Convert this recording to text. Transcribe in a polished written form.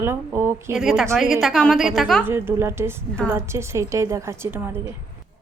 ও কি এদিকে তাকাও, এদিকে তাকাও, আমার দিকে তাকাও। দোলাচ্ছে সেইটাই দেখাচ্ছি তোমাদেরকে।